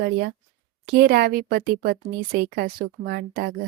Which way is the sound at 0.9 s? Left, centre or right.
Right.